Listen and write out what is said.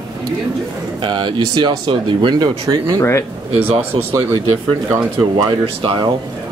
You see also the window treatment is also slightly different, gone to a wider style.